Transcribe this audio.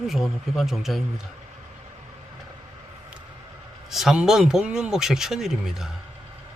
좋은 호피반 종자입니다. 3번 복륜복색 천일입니다.